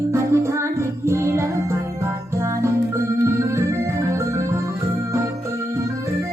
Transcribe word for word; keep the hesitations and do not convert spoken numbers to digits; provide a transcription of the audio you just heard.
อธิษฐานอีกทีแล้วใส่บาตรพลัน